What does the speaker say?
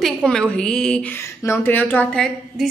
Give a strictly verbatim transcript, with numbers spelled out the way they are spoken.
Tem como eu rir, não tem, eu tô até